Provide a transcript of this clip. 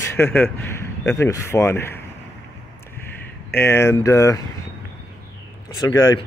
That thing was fun. And some guy